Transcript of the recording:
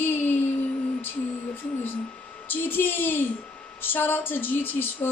GT, I think he's GT. Shout out to GT.